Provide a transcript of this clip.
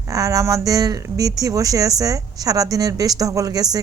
আর আমাদের বিথি বসে আছে, সারাদিনের বেশ ধকল গেছে।